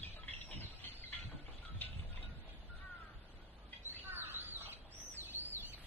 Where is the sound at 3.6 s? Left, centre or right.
Left.